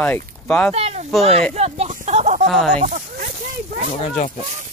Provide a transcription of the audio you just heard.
Like 5 foot high. And we're going to jump it.